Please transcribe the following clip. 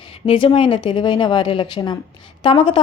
నిజమైన తెలివైన వారి లక్షణం. తమకు.